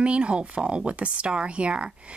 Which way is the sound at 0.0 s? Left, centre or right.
Right.